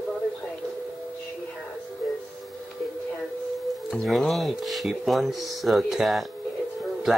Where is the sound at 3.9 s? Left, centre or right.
Centre.